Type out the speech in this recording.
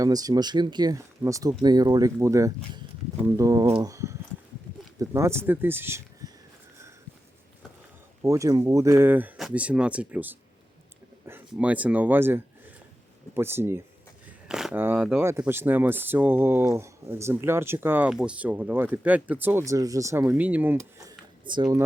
Наявності машинки. Наступний ролик буде там до 15 тисяч. Потім буде 18. Мається на увазі по ціні. Давайте почнемо з цього екземплярчика або з цього. Давайте 5500, це вже саме мінімум. Це у нас.